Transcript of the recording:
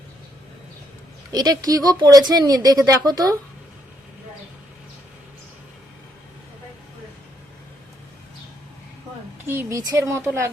এটা কি গো পড়েছে, দেখে দেখো তো। কি বিছের মতো লাগে।